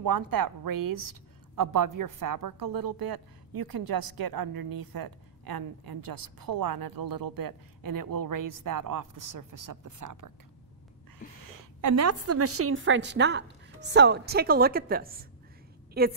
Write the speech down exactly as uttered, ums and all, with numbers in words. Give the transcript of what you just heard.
Want that raised above your fabric a little bit, you can just get underneath it and, and just pull on it a little bit, and it will raise that off the surface of the fabric. And that's the machine French knot. So take a look at this. It's